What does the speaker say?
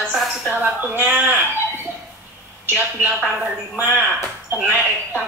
Saat sudah waktunya. Dia bilang tanggal 5, Senin.